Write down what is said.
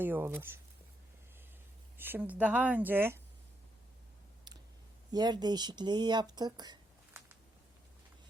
İyi olur. Şimdi daha önce yer değişikliği yaptık.